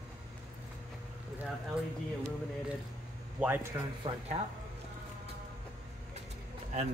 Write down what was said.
We have LED illuminated wide turn front cap. And